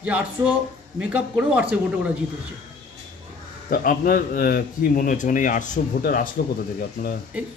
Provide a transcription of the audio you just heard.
যে 800 মেকআপ করেও 800 ভোটে ওরা জিতেছে। তা আপনার কি মনে হচ্ছে, মানে এই 800 ভোটার আসলো কোথা থেকে আপনারা? এই।